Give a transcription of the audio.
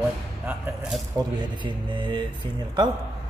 هاد ال produit هذا فين يلقاو؟